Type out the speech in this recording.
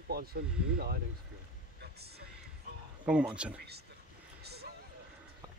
Ansin nie daai ding speel. Vang hom, Ansin.